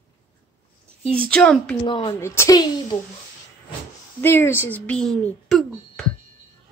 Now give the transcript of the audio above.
He's jumping on the table. There's his beanie boop.